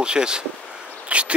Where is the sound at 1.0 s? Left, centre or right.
Right.